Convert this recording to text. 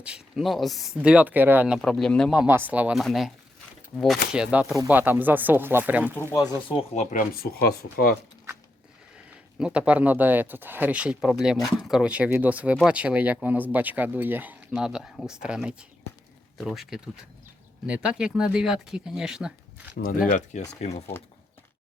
Ну, з дев'яткою реально проблем нема, масла вона не вообще, да, труба там засохла прям. Труба засохла, прям суха-суха. Ну, тепер треба тут рішити проблему. Короче, відос ви бачили, як воно з бачка дує. Надо устранити. Трошки тут не так, як на дев'ятки, звісно. На дев'ятки я скину фотку.